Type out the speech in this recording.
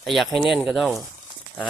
ถ้าอยากให้แน่นก็ต้องหา